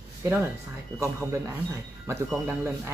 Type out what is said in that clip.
Cái đó là sai, tụi con không lên án thầy, mà tụi con đang lên án.